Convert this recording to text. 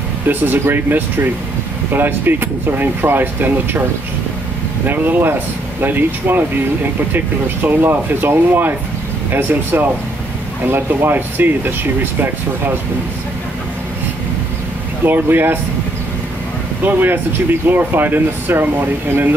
This is a great mystery, but I speak concerning Christ and the church. Nevertheless, let each one of you in particular so love his own wife as himself, and let the wife see that she respects her husband. Lord, we ask that you be glorified in this ceremony and in